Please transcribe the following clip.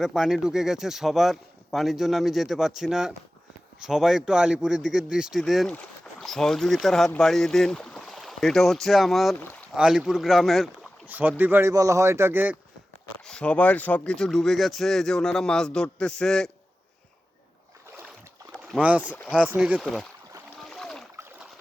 পানি ঢুকে গেছে সবার, পানির জন্য আমি যেতে পারছি না। সবাই একটু আলিপুরের দিকে দৃষ্টি দেন, সহযোগিতার হাত বাড়িয়ে দিন। এটা হচ্ছে আমার আলিপুর গ্রামের সর্দিবাড়ি বলা হয় এটাকে। সবার সব কিছু ডুবে গেছে। এই যে ওনারা মাছ ধরতেছে, মাছ হাঁস নিতে তোরা।